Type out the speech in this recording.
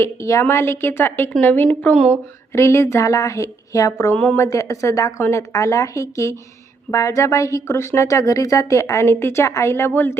या मालिकेचा एक नवीन प्रोमो रिलीज झाला आहे. ह्या प्रोमोमध्ये असं दाखवण्यात आलं आहे की बाळजाबाई ही कृष्णाच्या घरी जाते आणि तिच्या आईला बोलते.